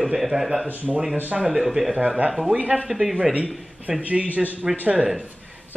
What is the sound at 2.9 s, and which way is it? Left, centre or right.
Speech, centre.